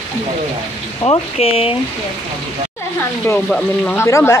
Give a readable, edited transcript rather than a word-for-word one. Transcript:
Oke. Tuh Mbak Min mau. Piro, Mbak?